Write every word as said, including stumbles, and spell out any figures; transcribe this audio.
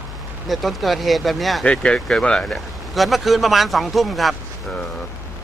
เนี่ยจนเกิดเหตุแบบเนี้ย เหตุเกิดเกิดเมื่อไหร่เนี่ย เกิดเมื่อคืนประมาณสองทุ่มครับ เออ